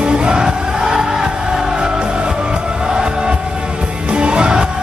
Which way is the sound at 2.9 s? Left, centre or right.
Centre.